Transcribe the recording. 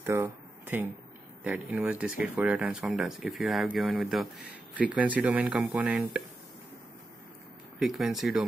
The thing that inverse discrete Fourier transform does. If you have given with the frequency domain component,